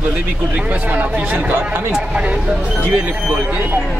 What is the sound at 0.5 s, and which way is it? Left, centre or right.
Speech, right.